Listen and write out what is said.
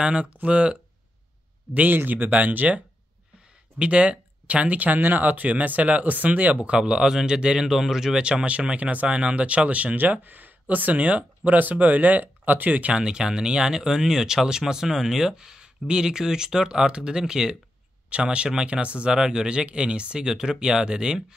Dayanıklı değil gibi bence. Bir de kendi kendine atıyor. Mesela ısındı ya bu kablo. Az önce derin dondurucu ve çamaşır makinesi aynı anda çalışınca ısınıyor. Burası böyle atıyor kendi kendini. Yani önlüyor. Çalışmasını önlüyor. 1, 2, 3, 4 artık dedim ki çamaşır makinesi zarar görecek. En iyisi götürüp iade edeyim.